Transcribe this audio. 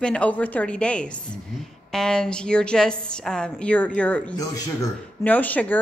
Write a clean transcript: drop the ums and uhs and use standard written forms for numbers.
Been over 30 days. And you're just, you're No sugar. No sugar.